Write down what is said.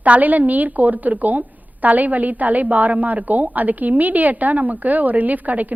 தலையில் நீர் கோர்த்துருக்கும், தலைவலி, தலை பாரமாக இருக்கும். அதுக்கு இம்மீடியட்டாக நமக்கு ஒரு ரிலீஃப் கிடைக்கணும்.